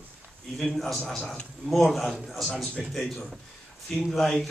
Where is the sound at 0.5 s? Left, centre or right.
Centre.